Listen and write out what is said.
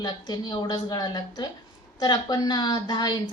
लागते आणि एवढाच गळा लागतोय. तर आपण 10 इंच.